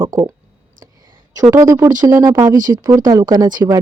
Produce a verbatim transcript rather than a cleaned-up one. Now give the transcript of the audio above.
યુવકો. છોટાઉદેપુર જિલ્લાના પાવી જેતપુર તાલુકાના છેવાડા.